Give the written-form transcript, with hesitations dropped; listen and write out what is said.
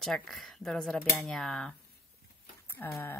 Do rozrabiania.